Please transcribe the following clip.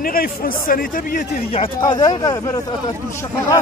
Nni ɣa yeffɣen ssanita biyati di ɛtqada, mara.